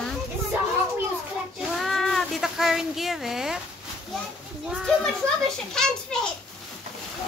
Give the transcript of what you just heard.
This is a Hot Wheels collector. Wow, Tita Karen give it. Yeah, it's too much rubbish. It can't fit.